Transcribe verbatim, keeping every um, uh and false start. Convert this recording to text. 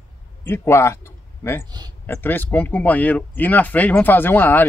e quarto, né? É três cômodos com banheiro. E na frente vamos fazer uma área.